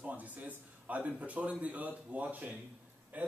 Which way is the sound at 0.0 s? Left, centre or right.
Right.